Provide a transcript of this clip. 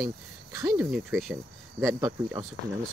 Kind of nutrition that buckwheat, also known as